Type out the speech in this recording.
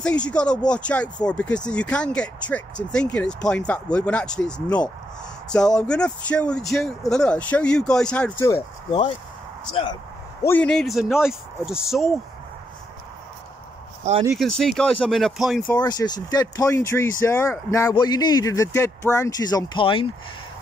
Things you got to watch out for, because you can get tricked in thinking it's pine fatwood when actually it's not. So I'm going to show you guys how to do it, right? So all you need is a knife or a saw. And you can see, guys, I'm in a pine forest. There's some dead pine trees there. Now what you need are the dead branches on pine.